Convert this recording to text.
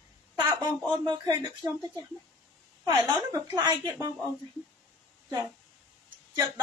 តើបងប្អូនមើលឃើញដូចខ្ញុំទេចាស់ណា? ហើយឥឡូវនេះវាប្លែកទៀតបងប្អូនចាស់ចា ចិត្ត។